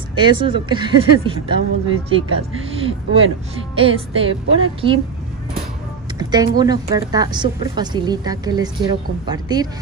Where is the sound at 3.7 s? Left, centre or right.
Centre.